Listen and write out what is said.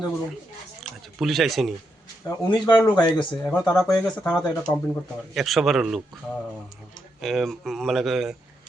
আচ্ছা, পুলিশ আইসেনি? 19-12 লোক আইয়ে গেছে। এখন তারা কয়ে গেছে থানাতে একটা কমপ্লেন করতে পারে। 112 লোক। হ্যাঁ। মানে।